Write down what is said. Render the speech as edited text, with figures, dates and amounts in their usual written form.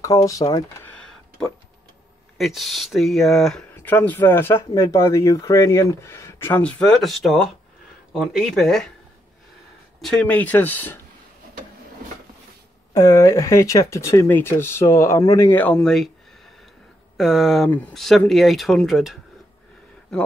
Call sign, but it's the transverter made by the Ukrainian Transverter store on eBay. 2 meters, HF to 2 meters. So I'm running it on the 7800. And